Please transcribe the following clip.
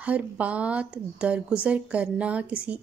हर बात दरगुज़र करना किसी।